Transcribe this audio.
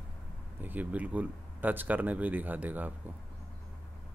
देखिए बिल्कुल टच करने पे ही दिखा देगा आपको।